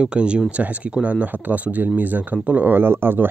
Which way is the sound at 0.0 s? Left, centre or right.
Right.